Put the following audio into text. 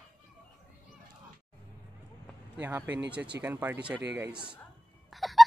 यहाँ पे नीचे चिकन पार्टी चल रही है गाइस।